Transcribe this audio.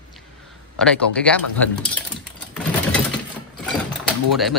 Ở đây còn cái gá màn hình mình mua để mình.